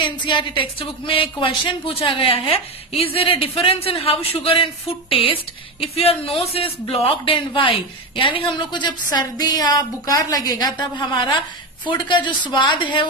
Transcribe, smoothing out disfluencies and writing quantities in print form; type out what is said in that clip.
NCERT text book में एक question पूछा गया है, is there a difference in how sugar and food taste if your nose is blocked and why? यानी हम लोग को जब सर्दी या बुखार लगेगा तब हमारा फूड का जो स्वाद है।